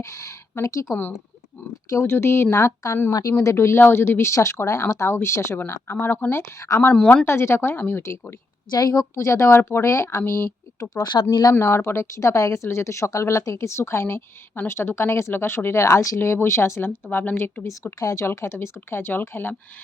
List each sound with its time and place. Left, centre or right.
0.0 s a sound: left
1.9 s speech: left
3.1 s a woman's voice: left
3.4 s speech: left
5.9 s speech: left
6.7 s a woman's voice: left
7.3 s speech: left
8.9 s speech: left
11.0 s speech: left
11.6 s speech: left
17.1 s speech: left
18.0 s speech: left
18.3 s speech: left